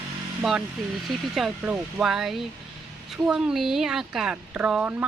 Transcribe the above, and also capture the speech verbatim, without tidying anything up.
บอนสีที่พี่จอยปลูกไว้ ช่วงนี้อากาศร้อน